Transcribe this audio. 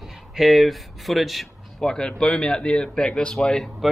Have footage like a boom out there back this way, boom.